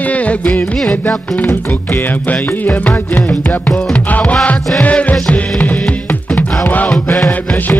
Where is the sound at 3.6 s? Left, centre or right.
Centre.